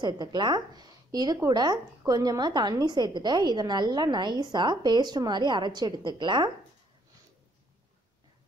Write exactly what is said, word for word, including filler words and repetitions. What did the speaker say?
சேர்த்துக்கலாம். இது கூட கொஞ்சமாக தண்ணி சேர்த்துட்டு இதை நல்லா நைஸாக பேஸ்ட் மாதிரி அரைச்சி எடுத்துக்கலாம்.